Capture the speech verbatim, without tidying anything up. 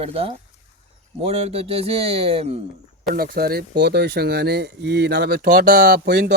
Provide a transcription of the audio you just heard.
విడత. మూడో విడత వచ్చేసి చూడండి ఒకసారి పూత విషయం కానీ, ఈ నలభై తోట పోయిన.